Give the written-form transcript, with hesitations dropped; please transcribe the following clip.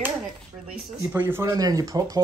Here and it releases. You put your foot in there and you pull.